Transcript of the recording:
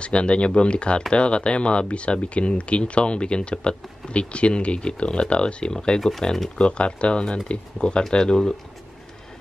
Gandanya belum dikartel katanya malah bisa bikin kinclong, bikin cepet licin kayak gitu. Nggak tahu sih, makanya gue pengen gue kartel nanti, gue kartel dulu.